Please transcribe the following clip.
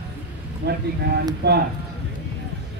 Wati kha an pa.